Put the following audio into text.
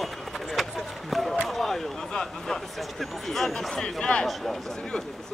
Назад, назад.